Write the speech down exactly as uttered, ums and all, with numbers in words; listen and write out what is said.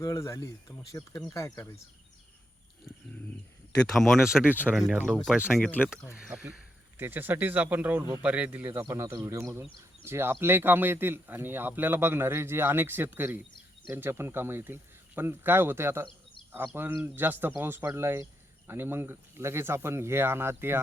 गळ झाली तर मग शेतकऱ्यांनी काय करायचं? ते थांबवण्यासाठीच सरांनी आता उपाय सांगितलेत. हो. आप त्याच्यासाठीच आपण राहुल भाऊ पर्याय दिलेत आपण आता व्हिडिओमधून, जे आपल्याही कामं येतील आणि आपल्याला बघणारे जे अनेक शेतकरी त्यांच्या पण कामं येतील. पण काय होतंय आता, आपण जास्त पाऊस पडला आहे आणि मग लगेच आपण हे आणा ते आणा.